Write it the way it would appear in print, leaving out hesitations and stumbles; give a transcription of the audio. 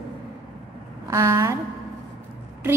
Are.